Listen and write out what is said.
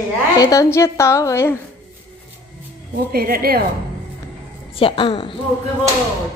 Cái tao chưa to vậy. Mua phê ra đều. Dạ à. Mua cái vô.